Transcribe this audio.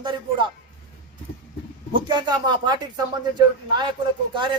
అందరికీ కూడా, ముఖ్యంగా మా పార్టీకి సంబంధించిన నాయకులకు, కార్య.